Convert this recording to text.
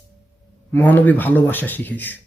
মহানবী ভালোবাসা শিখাইছে।